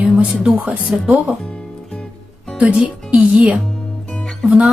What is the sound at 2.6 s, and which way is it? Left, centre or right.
Speech, right.